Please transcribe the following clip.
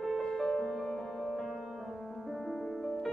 (no speech)